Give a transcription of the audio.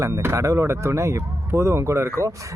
அந்த கடவுளோட துணை எப்போதும் உன் கூட இருக்கும்.